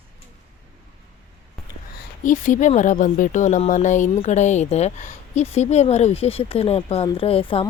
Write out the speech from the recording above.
ಈ ಸೀಬೆ ಮರ ಬಂದ್ಬಿಟ್ಟು ನಮ್ಮ ಮನೆ ಹಿಂದ್ಗಡೆ ಇದೆ. ಈ ಸೀಬೆ ಮರ ವಿಶೇಷತೆ ಏನಪ್ಪ ಅಂದರೆ.